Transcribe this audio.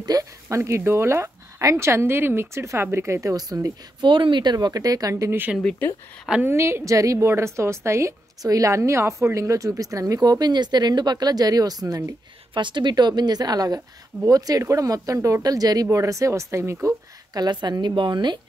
అయితే మనకి డోలా and Chanderi mixed fabric అయితే వస్తుంది. 4 మీటర్ ఒకటే కంటిన్యూషన్ బిట్, అన్ని జరీ బోర్డర్స్తో వస్తాయి. సో ఇలా అన్ని ఆఫ్ ఫోల్డింగ్లో చూపిస్తున్నాను మీకు. ఓపెన్ చేస్తే రెండు పక్కల జరీ వస్తుందండి. First bit open చేస్తే అలాగా బోత్ సైడ్ కూడా మొత్తం టోటల్ జరీ బోర్డర్సే వస్తాయి మీకు. కలర్స్ అన్నీ బాగున్నాయి.